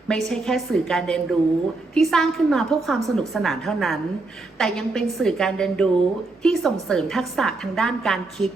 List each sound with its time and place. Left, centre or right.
0.1 s a woman's voice: centre